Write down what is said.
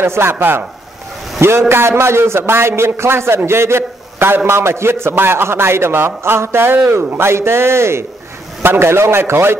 នឹងស្លាប់ផង។ យើងកើតមកយើងសប្បាយ មានខ្លះសិននិយាយទៀត កើតមកមួយជាតិសប្បាយអស់ដៃទៅមកអស់ទៅ មិនអីទេ ប៉ិនកៃឡងថ្ងៃក្រោយ។